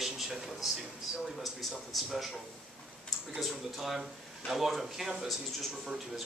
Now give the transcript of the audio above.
Relationship with the students. Kelly must be something special, because from the time I walked on campus, he's just referred to as